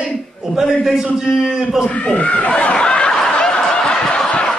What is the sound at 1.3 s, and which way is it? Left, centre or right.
Speech, centre.